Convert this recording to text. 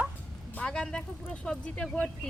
বাগান দেখো পুরো সবজিতে ভর্তি।